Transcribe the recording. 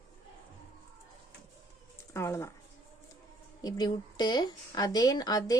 அவ்வளோதான். இப்படி விட்டு அதே